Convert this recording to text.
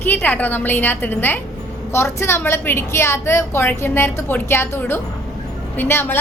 ാട്ടോ നമ്മൾ ഇതിനകത്ത് ഇടുന്നേ. കുറച്ച് നമ്മൾ പിടിക്കകത്ത് കുഴയ്ക്കുന്ന നേരത്ത് പൊടിക്കകത്ത് ഇടും. പിന്നെ നമ്മൾ